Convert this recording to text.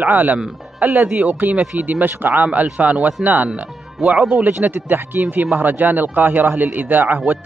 العالم الذي أقيم في دمشق عام 2002، وعضو لجنة التحكيم في مهرجان القاهرة للإذاعة.